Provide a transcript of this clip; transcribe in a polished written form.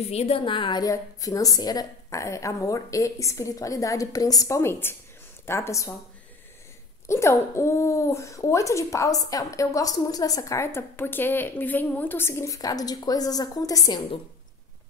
Vida na área financeira, amor e espiritualidade principalmente, tá, pessoal? Então, o Oito de Paus, eu gosto muito dessa carta porque me vem muito o significado de coisas acontecendo.